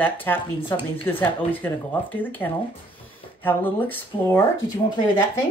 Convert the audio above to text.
That tap means something's good. Oh, he's going to go off to the kennel. Have a little explore. Did you want to play with that thing?